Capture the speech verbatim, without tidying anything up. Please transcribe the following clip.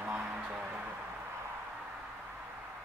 Lions all about it.